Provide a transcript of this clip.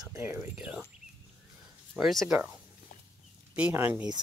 There we go. Where's the girl? Behind me.